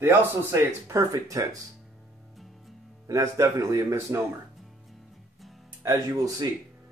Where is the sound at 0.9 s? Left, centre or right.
Right.